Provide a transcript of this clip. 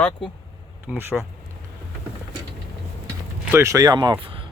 Тому що той, що я мав,